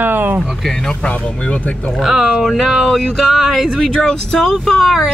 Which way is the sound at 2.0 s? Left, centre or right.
Centre.